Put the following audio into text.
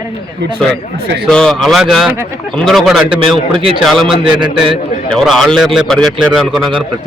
so అలాగా అందరూ కూడా, అంటే మేము ఇప్పటికీ చాలా మంది ఏంటంటే ఎవరు ఆడలేరులే, పరిగెట్టలేరు అనుకున్నాం, కానీ ప్రతి